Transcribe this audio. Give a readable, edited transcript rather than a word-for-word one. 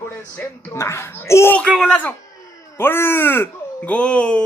Nah. ¡Qué golazo! ¡Gol! ¡Gol!